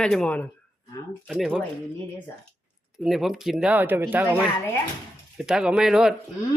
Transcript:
จะหมอนะ เอา อันนี้ผม ถ้วยอยู่นี่เด้อสะ อันนี้ผมกินแล้ว เจ้าไปตักเอาไหม กินกระยาแล้ว ไปตักเอาไหมโลด